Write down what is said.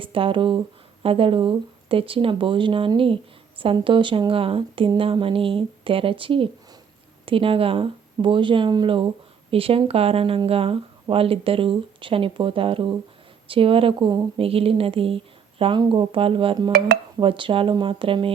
ఇస్తారు. అతడు తెచ్చిన భోజనాన్ని సంతోషంగా తిందామని తెరచి తినగా భోజనంలో విషం కారణంగా వాళ్ళిద్దరూ చనిపోతారు. చివరకు మిగిలినది రామ్ గోపాల్ వర్మ వజ్రాలు మాత్రమే.